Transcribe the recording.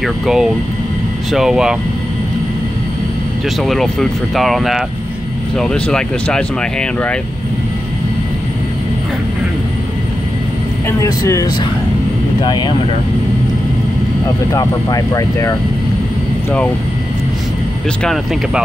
Your gold. So just a little food for thought on that. So this is like the size of my hand, right? And this is the diameter of the copper pipe right there. So just kind of think about